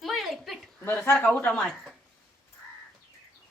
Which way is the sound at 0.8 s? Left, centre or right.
Left.